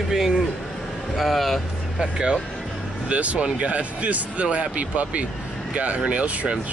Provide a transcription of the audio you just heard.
Leaving Petco. This one got, this little happy puppy got her nails trimmed.